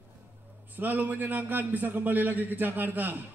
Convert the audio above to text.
Selalu menyenangkan bisa kembali lagi ke Jakarta.